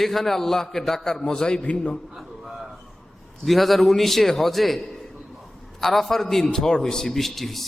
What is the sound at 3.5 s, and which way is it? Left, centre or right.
A man's voice, centre.